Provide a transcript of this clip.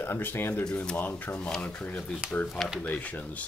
Understand they're doing long-term monitoring of these bird populations.